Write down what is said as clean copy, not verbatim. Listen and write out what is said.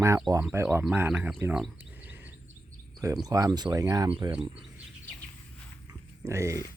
มาอ้อมไปอ้อมมานะครับ พี่น้อง เพิ่มความสวยงามเพิ่ม ไอ้